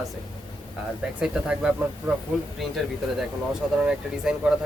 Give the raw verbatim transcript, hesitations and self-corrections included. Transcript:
আছে। আর ব্যাক সাইডটা থাকবে আপনার পুরো ফুল প্রিন্টের ভিতরে। দেখুন, অসাধারণ একটা ডিজাইন করা।